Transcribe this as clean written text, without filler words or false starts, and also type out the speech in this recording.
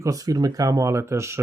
Tylko z firmy Kamo, ale też